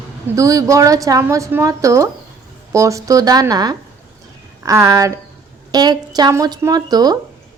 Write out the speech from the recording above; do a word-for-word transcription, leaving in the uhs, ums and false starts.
দুই বড় চামচ মতো পোস্তদানা আর এক চামচ মতো।